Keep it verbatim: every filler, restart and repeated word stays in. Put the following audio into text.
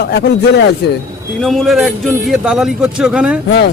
এখন জেলে আছে। তৃণমূলের একজন গিয়ে দালালি করছে ওখানে। হ্যাঁ।